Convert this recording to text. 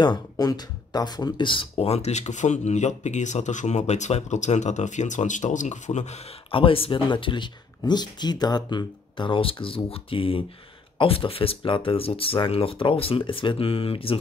Ja, und davon ist ordentlich gefunden. JPGs hat er schon mal bei 2%, hat er 24.000 gefunden. Aber es werden natürlich nicht die Daten daraus gesucht, die auf der Festplatte sozusagen noch draußen. Es werden mit diesem